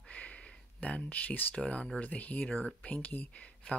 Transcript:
Then she stood under the heater. Pinky felt.